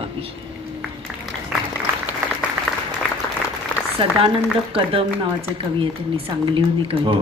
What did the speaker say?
सदानंद कदम नावाचे कवी आहेत, त्यांनी सांगलीहून ही कविता. हो.